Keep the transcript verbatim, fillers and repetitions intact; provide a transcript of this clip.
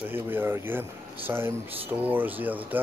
So here we are again, same store as the other day.